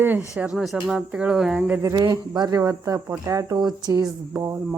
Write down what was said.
ಶರಣು ಶರಣಾರ್ಥಿಗಳು, ಹೆಂಗದಿರಿ? ಬರ್ರಿ, ಇವತ್ತು potato cheese ball.